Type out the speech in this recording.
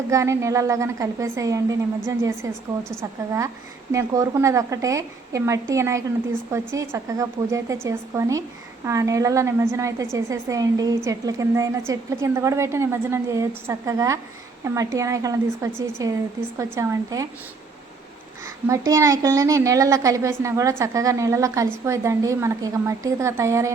కానీ నీళ్ళల్లో కానీ కలిపేసేయండి, నిమజ్జనం చేసేసుకోవచ్చు చక్కగా. నేను కోరుకున్నది ఒక్కటే, ఈ మట్టి వినాయకుడిని తీసుకొచ్చి చక్కగా పూజ అయితే చేసుకొని నీళ్ళల్లో నిమజ్జనం అయితే చేసేసేయండి. చెట్ల కింద అయినా చెట్ల కింద కూడా పెట్టి నిమజ్జనం చేయొచ్చు చక్కగా. మట్టి వినాయకులను తీసుకొచ్చామంటే మట్టి వినాయకుల్ని నీళ్ళల్లో కలిపేసినా కూడా చక్కగా నీళ్ళల్లో కలిసిపోయిద్దండి. మనకి ఇక మట్టిగా తయారైన.